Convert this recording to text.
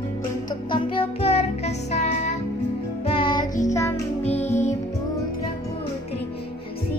Untuk tampil perkasa bagi kami putra-putri yang.